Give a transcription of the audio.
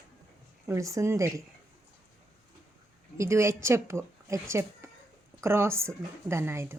ಇವಳು ಸುಂದರಿ. ಇದು HF cross ದನ ಇದು.